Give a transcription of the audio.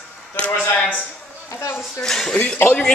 34 seconds. I thought it was 30. All you're.